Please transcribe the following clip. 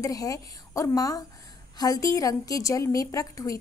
है और माँ हल्दी रंग के जल में प्रकट हुई।